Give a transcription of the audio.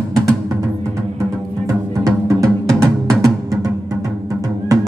(no speech)